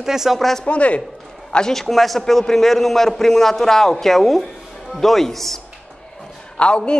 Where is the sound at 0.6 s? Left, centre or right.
Left.